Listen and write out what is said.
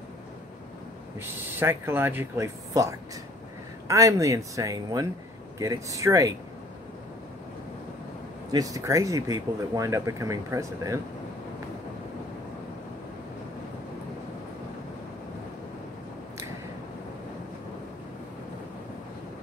You're psychologically fucked. I'm the insane one. Get it straight. It's the crazy people that wind up becoming president.